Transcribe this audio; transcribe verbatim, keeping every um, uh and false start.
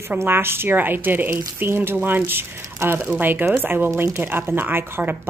From last year, I did a themed lunch of Legos. I will link it up in the iCard above.